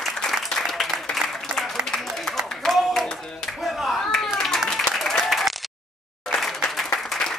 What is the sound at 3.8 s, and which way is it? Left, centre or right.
Clapping, centre.